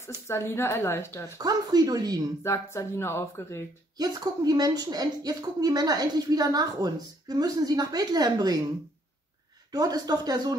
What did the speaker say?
Ist Salina erleichtert. Komm, Fridolin, sagt Salina aufgeregt. Jetzt gucken die Männer endlich wieder nach uns. Wir müssen sie nach Bethlehem bringen. Dort ist doch der Sohn